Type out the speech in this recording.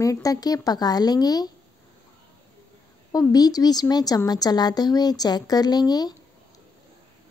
Minute तक के पका लेंगे और बीच बीच में चम्मच चलाते हुए चेक कर लेंगे।